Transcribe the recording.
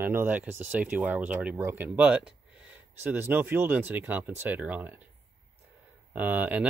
I know that because the safety wire was already broken, but so there's no fuel density compensator on it. And